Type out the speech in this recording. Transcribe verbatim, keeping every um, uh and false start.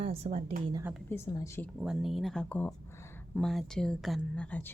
สวัสดีนะคะพี่พี่ๆสมาชิกวันนี้นะคะก็ มาเจอกันนะคะ